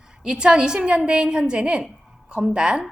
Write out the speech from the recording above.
2020년대인 현재는 검단,